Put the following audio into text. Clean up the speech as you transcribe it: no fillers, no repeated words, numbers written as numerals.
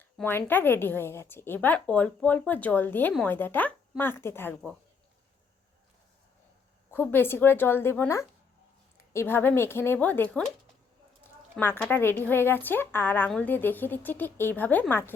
ময়ানটা ready হয়ে গেছে। এবার অল্প অল্প জল দিয়ে ময়দাটা মাখতে থাকবো। খুব বেশি করে জল দেব না, এভাবে মেখে নেব। দেখুন মাখাটা রেডি হয়ে গেছে। আর আঙুল দিয়ে দেখিয়ে দিচ্ছি, ঠিক এইভাবে মাখিয়ে।